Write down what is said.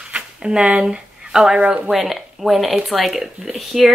And then, oh, I wrote when it's like here.